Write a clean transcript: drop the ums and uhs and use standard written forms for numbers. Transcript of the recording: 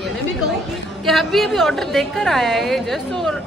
मैं भी कहूँ कि अभी अभी ऑर्डर देख कर आया है जस्ट, और।